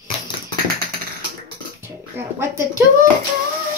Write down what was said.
Okay, gotta wet the tool.